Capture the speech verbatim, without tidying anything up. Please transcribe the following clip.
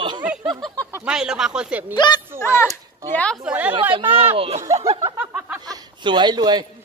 ไม่เรามาคอนเซปต์นี้สวย เดี๋ยวสวยและรวย สวยจะโง่ มาก สวยรวย